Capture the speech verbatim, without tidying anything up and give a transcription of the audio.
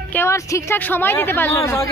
কেউ আর ঠিকঠাক সময় দিতে পারলো না।